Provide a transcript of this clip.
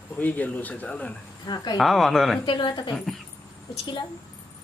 હોઈ ગયેલું છે, ચાલો ને. હા, કઈ. હા, વાંધો નહીં. ઉતેલું હોય તો કઈ ઉચકી લાવ.